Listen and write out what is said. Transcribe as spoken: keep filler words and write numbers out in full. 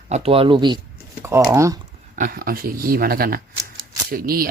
เอาตัวรูบิกของ อ่ะ เอาชื่อยี่มาแล้วกันนะ ชื่อยี่